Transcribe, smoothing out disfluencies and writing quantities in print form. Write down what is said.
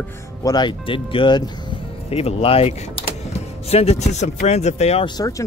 What I did good. Leave a like. Send it to some friends if they are searching.